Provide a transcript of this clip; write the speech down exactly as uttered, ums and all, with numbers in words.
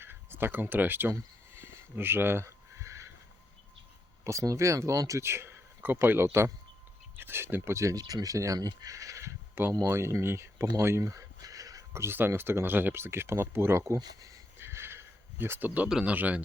Z taką treścią, że postanowiłem wyłączyć Copilota. Chcę się tym podzielić przemyśleniami po moimi, po moim korzystaniu z tego narzędzia przez jakieś ponad pół roku. Jest to dobre narzędzie.